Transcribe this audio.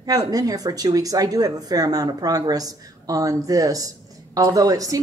Haven't been here for 2 weeks. I do have a fair amount of progress on this, although it seems